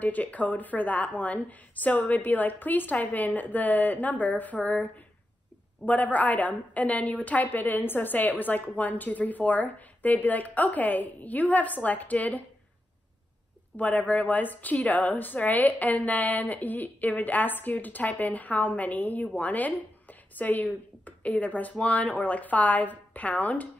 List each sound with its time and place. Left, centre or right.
0.0 s a woman's voice: left
13.7 s a woman's voice: left